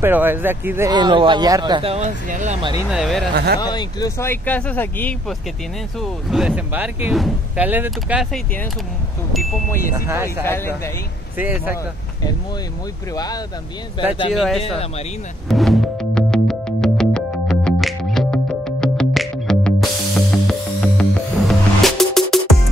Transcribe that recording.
Pero es de aquí de Nueva Vallarta. Ahorita vamos a enseñar la marina, de veras. No, incluso hay casas aquí pues que tienen su desembarque. Sales de tu casa y tienen su tipo muellecito y salen de ahí. Sí, exacto. Es muy, muy privado también, pero está chido eso. también tiene La marina.